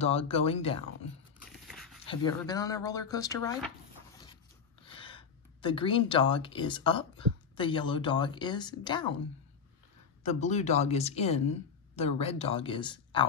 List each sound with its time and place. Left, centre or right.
0.0 s a woman's voice: centre
1.5 s dog: centre
2.0 s speech: centre
4.8 s speech: centre
10.2 s a woman's voice: left